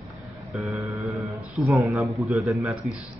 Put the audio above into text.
Souvent, on a beaucoup d'animatrices.